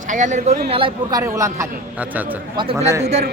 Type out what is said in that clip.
সায়ালের গরু মেলায় প্রকারের ওলান থাকে। আচ্ছা আচ্ছা, কতগুলা দুধের।